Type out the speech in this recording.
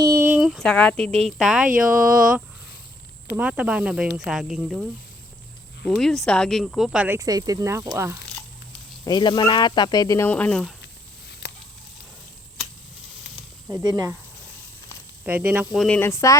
Sa Kati Day tayo. Tumataba na ba yung saging doon? Uy, yung saging ko. Para excited na ako ah. May laman na ata. Pwede na yung ano. Pwede na. Pwede nang kunin ang saging.